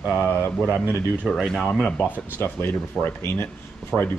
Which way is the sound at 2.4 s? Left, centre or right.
Left.